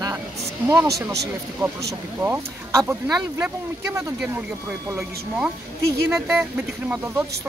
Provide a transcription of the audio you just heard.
Μόνο σε νοσηλευτικό προσωπικό. Από την άλλη βλέπουμε και με τον καινούριο προϋπολογισμό τι γίνεται με τη χρηματοδότηση.